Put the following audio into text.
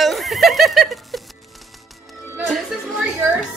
No, this is more your